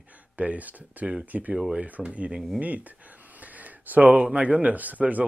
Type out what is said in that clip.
based to keep you away from eating meat. So, my goodness, there's a